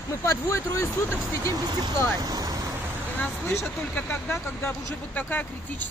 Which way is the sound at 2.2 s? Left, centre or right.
Right.